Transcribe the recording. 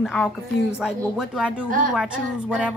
All confused, like, well, what do I do? Who do I choose? Whatever.